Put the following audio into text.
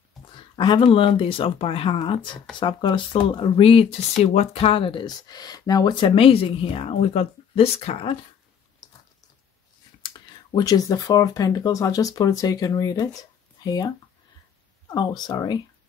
I haven't learned these off by heart, so I've got to still read to see what card it is. Now, what's amazing here, we've got this card, which is the Four of Pentacles. I'll just put it so you can read it here. Oh, sorry.